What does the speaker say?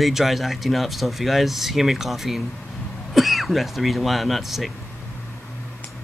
Dry is acting up, so if you guys hear me coughing, that's the reason why I'm not sick.